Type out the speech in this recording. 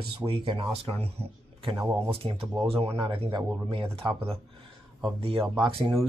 This week, and Oscar and Canelo almost came to blows and whatnot. I think that will remain at the top of the boxing news.